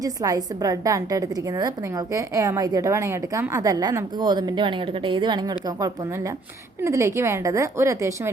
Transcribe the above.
Slice ബ്രെഡാണ് എടുത്തിരിക്കുന്നത്. അപ്പോൾ നിങ്ങൾക്ക് മൈദയുടെ വേണമെങ്കിൽ എടുക്കാം, അതല്ല നമുക്ക് ഗോതമ്പിന്റെ വേണമെങ്കിൽ എടുക്കട്ടെ, ഏത് വേണമെങ്കിൽ എടുക്കാം, കുഴപ്പമൊന്നുമില്ല. പിന്നെ ഇതിലേക്ക് വേണ്ടത് ഒരു അത്യാവശ്യം.